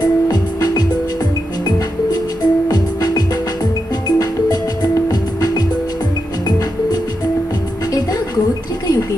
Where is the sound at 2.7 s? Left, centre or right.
Left.